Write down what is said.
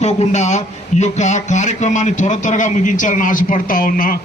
ఈ యొక్క కార్యక్రమాన్ని త్వరగా ముగించాలని ఆశపడతా ఉన్నా.